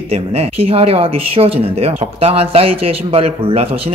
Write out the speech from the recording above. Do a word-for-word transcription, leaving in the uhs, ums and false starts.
때문에 피하려 하기 쉬워지는데요. 적당한 사이즈의 신발을 골라서 신으